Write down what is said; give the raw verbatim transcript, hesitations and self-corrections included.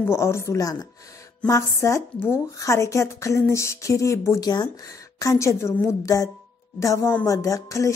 Bu orzularni. Maqsad bu harakat qilinishi kerak bo'lgan qanchadir muddat davomida qilish.